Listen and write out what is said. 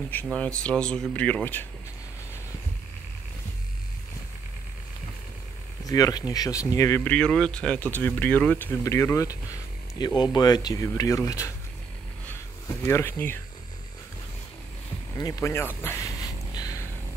Начинает сразу вибрировать. Верхний сейчас не вибрирует, этот вибрирует, вибрирует, и оба эти вибрируют. Верхний непонятно.